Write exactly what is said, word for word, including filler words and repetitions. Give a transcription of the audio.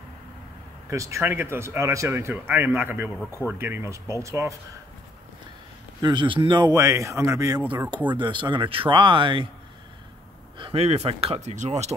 'Cause trying to get those, oh, that's the other thing too. I am not gonna be able to record getting those bolts off. There's just no way I'm gonna be able to record this. I'm gonna try, maybe if I cut the exhaust off.